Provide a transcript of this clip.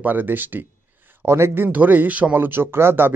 পারে দেশটি। অনেকদিন ধরেই সমালোচকরা দাবি।